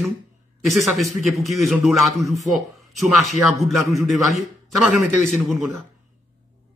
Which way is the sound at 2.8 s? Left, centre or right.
Centre.